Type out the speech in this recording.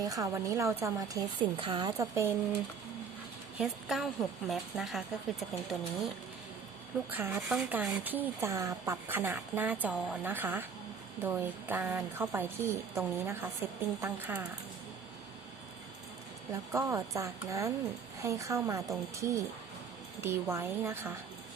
ค่ะวันนี้เราจะมา test สินค้าจะเป็น H96 Max นะคะ ก็คือจะเป็นตัวนี้ ลูกค้าต้องการที่จะปรับขนาดหน้าจอนะคะ โดยการเข้าไปที่ตรงนี้นะคะ Setting ตั้งค่า แล้วก็จากนั้นให้เข้ามาตรงที่ Device นะคะ